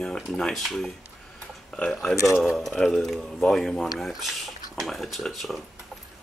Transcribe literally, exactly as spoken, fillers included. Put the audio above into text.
Out nicely. I, I have the, I have the volume on max on my headset, so.